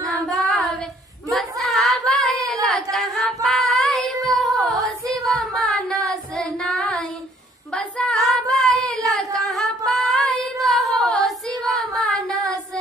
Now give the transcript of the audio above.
भावे। बसहा बैल कहाँ पाइब हो शिव मानस नाही, बसहा बैल कहाँ पाइब हो शिव मानस।